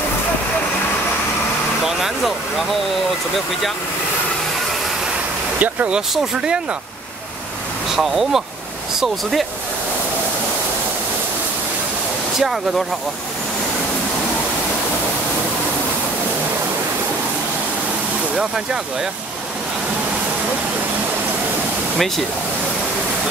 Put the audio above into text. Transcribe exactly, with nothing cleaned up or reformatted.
往南走，然后准备回家。呀，这有个寿司店呢，好嘛，寿司店，价格多少啊？主要看价格呀，没写。